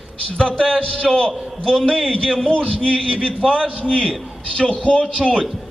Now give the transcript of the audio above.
За те, що вони є мужні і відважні, що хочуть.